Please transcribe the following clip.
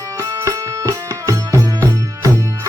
(no speech)